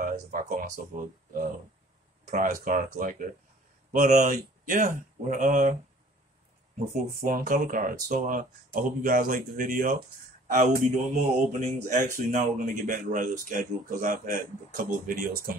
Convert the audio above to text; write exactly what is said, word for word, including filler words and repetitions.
If I call myself a, a prize card collector. But uh, yeah, we're uh, we're four for four on cover cards. So uh, I hope you guys like the video. I will be doing more openings. Actually, now we're gonna get back to regular schedule because I've had a couple of videos coming.